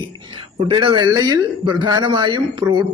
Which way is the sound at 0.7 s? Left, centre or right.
Centre.